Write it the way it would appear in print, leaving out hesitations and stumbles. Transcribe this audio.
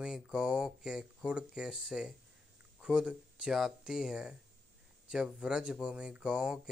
गौओं के खुर के से खुद जाती है, जब व्रजभूमि गौओं।